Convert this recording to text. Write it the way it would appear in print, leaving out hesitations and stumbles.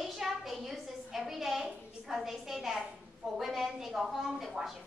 Asia, they use this every day because they say that for women, they go home, they wash their